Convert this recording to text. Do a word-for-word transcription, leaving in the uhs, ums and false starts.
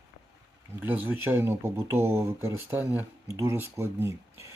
Для звичайного побутового використання дуже складні.